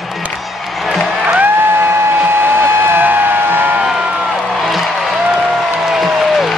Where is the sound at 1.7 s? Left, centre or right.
Right.